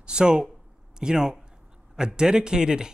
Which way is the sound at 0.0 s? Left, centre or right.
Right.